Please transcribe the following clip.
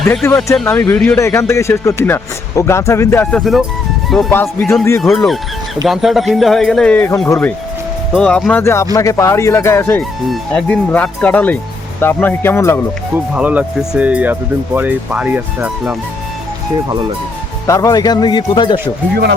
দেখতে পাচ্ছেন আমি ভিডিওটা এখান থেকে শেষ করছি না। ও গামছা পিনতে আসতেছিল, তো পাঁচ পিছন দিয়ে ঘুরলো, গামছাটা পিনতে হয়ে গেলে এখন ঘুরবে। তো আপনার যে আপনাকে পাহাড়ি এলাকায় আসে একদিন রাত কাটালে, তা আপনাকে কেমন লাগলো? খুব ভালো লাগতেছে, এতদিন পরে এই পাহাড়ি রাস্তায় আসলাম, সে ভালো লাগে। তারপর এখান থেকে গিয়ে কোথায় যাচ্ছ?